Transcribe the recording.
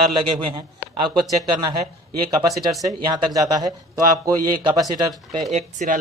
लगे हुए हैं। आपको चेक करना है, ये कैपेसिटर से यहाँ तक जाता है तो आपको ये कैपेसिटर पे एक सिरा।